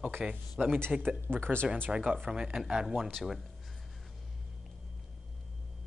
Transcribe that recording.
Okay, let me take the recursive answer I got from it and add 1 to it.